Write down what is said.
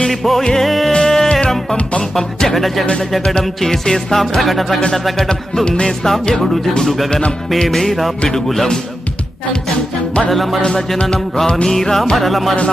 వెళ్ళిపోయే రంపం పంపం జగడ జగడ జగడం చేసేస్తాం రగడ రగడ రగడం దున్నేస్తాం ఎగుడు దిగుడు గగనం మేమేరా పిడుగులం. మరల మరల జననం రానీరా మరల మరల.